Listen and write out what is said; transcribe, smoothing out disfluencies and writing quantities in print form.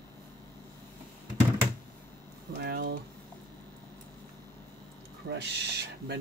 Well, Crash.